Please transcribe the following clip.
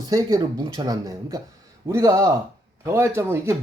세 개로 뭉쳐놨네요. 그러니까 우리가 배화점은 이게.